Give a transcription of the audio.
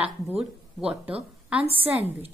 Blackboard, water and sandwich.